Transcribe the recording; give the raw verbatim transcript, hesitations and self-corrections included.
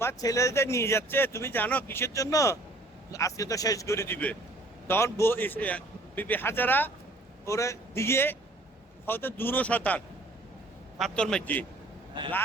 তোমার ছেলেদের নিয়ে যাচ্ছে, তুমি জানো কিসের জন্য? আজকে তো শেষ করে দিবে। তখন বিবি হাজারা ওরে দিয়ে হয়তো দূরও শতান পাথর মধ্যে।